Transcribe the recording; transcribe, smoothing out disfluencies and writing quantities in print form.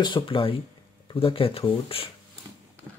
Supply to the cathode.